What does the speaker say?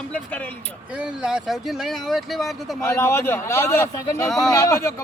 Complete કરેલી છે. એ સૌજી લઈને આવે એટલી વાર તો તમારી. લાવા દો, લાવા દો. સગનને લાવા દો.